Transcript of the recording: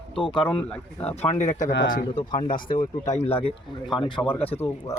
তো কারণ ফান্ডের একটা ব্যাপার ছিল, তো ফান্ড আসতেও একটু টাইম লাগে, ফান্ড সবার কাছে তো।